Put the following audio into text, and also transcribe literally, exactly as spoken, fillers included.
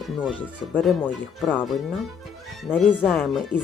Ножиці. Беремо їх правильно, нарізаємо із.